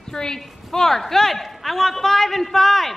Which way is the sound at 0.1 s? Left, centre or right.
Left.